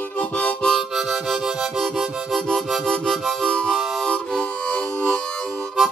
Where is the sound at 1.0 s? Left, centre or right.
Centre.